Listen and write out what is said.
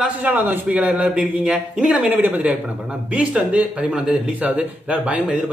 Speaker எல்லாம் எப்படி இருக்கீங்க? இன்னைக்கு நம்ம என்ன வீடியோ பத்தி ரியாக்ட் பண்ண போறோம்னா, பீஸ்ட் வந்து 13ஆம் தேதி ரிலீஸ் ஆகுது. எல்லாரும் பயங்கரமா.